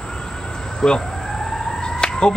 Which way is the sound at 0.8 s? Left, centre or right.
Centre.